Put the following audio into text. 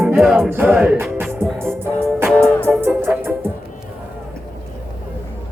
김병철.